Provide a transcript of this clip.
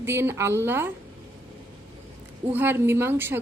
দিন আল্লাহ উহার মীমাংসা।